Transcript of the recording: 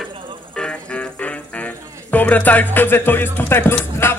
Dobra, tak wchodzę, to jest tutaj prosta sprawa.